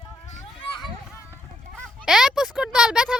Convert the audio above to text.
এই পুস্কুর দল ব্যথা।